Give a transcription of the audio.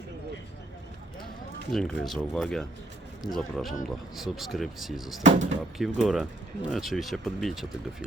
Dziękuję za uwagę. Zapraszam do subskrypcji, zostawienia łapki w górę. No i oczywiście podbicia tego filmu.